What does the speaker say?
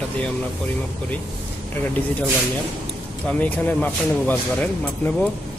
দিয়ে আমরা পরিমাপ করি, এটা একটা ডিজিটাল ভার্নিয়ার। তো আমি এখানে মাপটা নেবো, বাসবারের মাপ নেব।